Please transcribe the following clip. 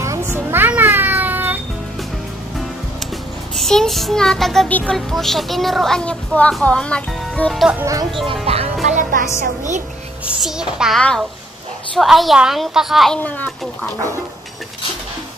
Si Mama! Since na taga Bicol po siya, tinuruan niya po ako magluto ng ginataang kalabasa with sitaw. So ayan, kakain na nga po kami.